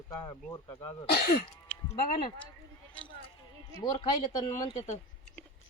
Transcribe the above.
काय बोर का गाजर? बघा ना, बोर खायले तर म्हणते तर.